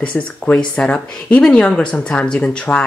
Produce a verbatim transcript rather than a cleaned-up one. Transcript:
This is great setup. Even younger, sometimes you can try.